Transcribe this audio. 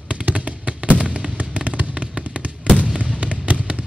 (no speech)